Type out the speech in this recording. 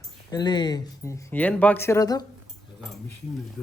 ಇಲ್ಲಿ ಏನು ಬಾಕ್ಸ್ ಇರೋದು? ಮಿಷಿನ್.